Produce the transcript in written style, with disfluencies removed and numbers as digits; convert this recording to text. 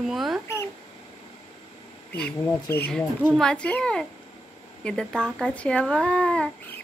ঘুমাচ্ছে, ঘুমাচ্ছে, এদের তাকাচ্ছে আবার।